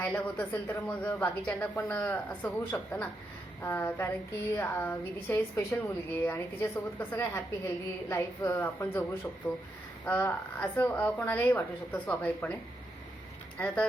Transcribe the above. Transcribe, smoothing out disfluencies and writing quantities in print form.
पाहायला होत असेल तर मग बाकीच्यांना पण असं होऊ शकतं ना. कारण की विदिशा ही स्पेशल मुलगी आहे आणि तिच्यासोबत कसं काय happy healthy life आपण जगू शकतो, असं कोणालाही वाटू शकतं स्वाभाविकपणे. आता.